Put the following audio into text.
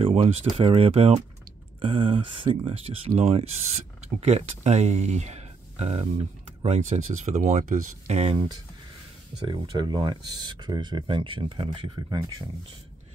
Little ones to ferry about. I think that's just lights. We'll get a rain sensors for the wipers, and the auto lights, cruise we've mentioned, paddle shift we've mentioned.